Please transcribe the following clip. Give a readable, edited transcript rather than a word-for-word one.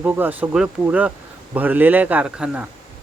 बघा, सगळं पुरं भरलेलं आहे कारखाना.